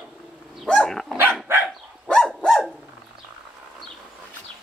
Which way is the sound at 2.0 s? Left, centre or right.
Centre.